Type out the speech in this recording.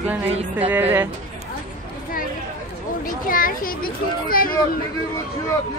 Elbiseleri. Oradaki her şeyi de çok sevdim.